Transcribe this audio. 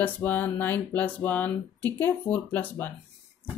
+1, 9 + 1, ठीक है, 4 + 1।